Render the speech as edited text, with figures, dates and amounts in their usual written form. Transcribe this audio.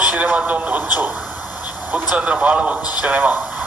ಸಿನಿಮಾದೊಂದು ಹುಚ್ಚು, ಹುಚ್ಚಂದ್ರೆ ಬಹಳ ಹುಚ್ಚು ಸಿನಿಮಾ.